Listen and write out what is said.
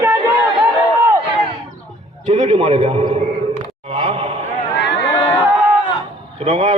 ကျေးဇူးတင်ပါတယ်ဗျာ။ ပါကျွန်တော်က